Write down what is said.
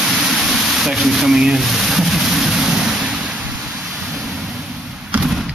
It's actually coming in.